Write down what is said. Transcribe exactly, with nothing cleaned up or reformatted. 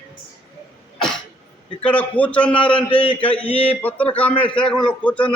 ఇక్కడ కూర్చున్నారంటే ఈ క- ఈ పుత్ర కామేశ్వరంలో కూర్చున్న.